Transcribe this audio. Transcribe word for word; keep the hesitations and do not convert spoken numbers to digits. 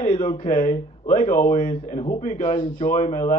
Is okay, like always, and hope you guys enjoy my last.